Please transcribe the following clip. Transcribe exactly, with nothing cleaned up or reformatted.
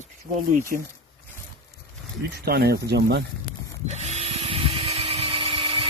Küçük olduğu için üç tane yapacağım ben.